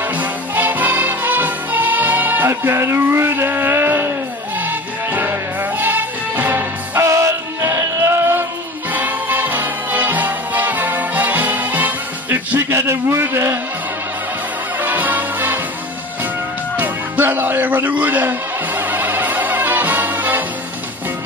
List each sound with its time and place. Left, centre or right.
0.2 s music: right
14.8 s music: right
16.7 s music: right